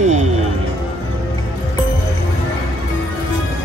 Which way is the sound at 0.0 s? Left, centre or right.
Right.